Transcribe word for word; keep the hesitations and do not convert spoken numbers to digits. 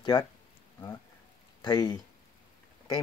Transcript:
Chết. Đó. Thì cái.